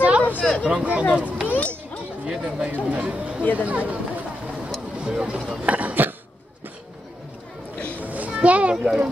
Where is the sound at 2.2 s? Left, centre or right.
Centre.